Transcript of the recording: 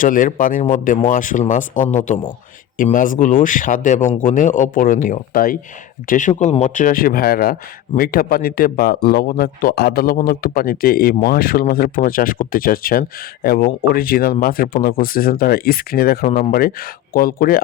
জলের পানির মধ্যে মহাশোল মাছ অন্যতম। এই মাছগুলো স্বাদে এবং গুণে অপূরণীয়। তাই যে সকল মৎস্যচাষী ভাইয়েরা মিঠা পানিতে বা লবণাক্ত, আধা লবণাক্ত পানিতে এই মহাশোল মাছের পোনা চাষ করতে চাচ্ছেন এবং অরিজিনাল মাছের পোনা খুঁজতেছেন, তারা স্ক্রিনে দেখানো নাম্বারে কল করে।